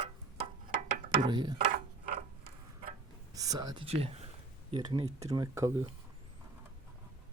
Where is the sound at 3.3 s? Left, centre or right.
Centre.